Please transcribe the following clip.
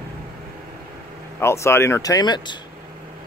Outside entertainment.